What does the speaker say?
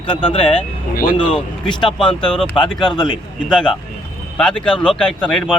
ಅಂತಂದರೆ ಒಂದು ಕೃಷ್ಣಪ್ಪ ಅಂತವರು ಪ್ರಾಧಿಕಾರದಲ್ಲಿ ಇದ್ದಾಗ ಪ್ರಾಧಿಕಾರ ಲೋಕಾಯುಕ್ತ ರೈಡ್.